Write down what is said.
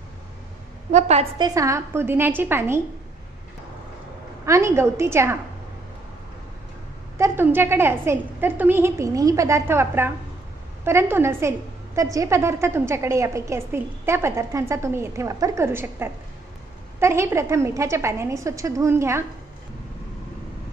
व 5 ते 6 पुदिन्याची पाने आणि गवती चहा. तर तुमच्याकडे असेल तर तुम्ही हे तीनही पदार्थ वापरा, परंतु नसेल तर जे पदार्थ तुमच्याकडे यापैकी असतील त्या पदार्थांचा तुम्ही येथे वापर करू शकतात. तर हे प्रथम मिठाच्या पाण्याने स्वच्छ धुवून घ्या.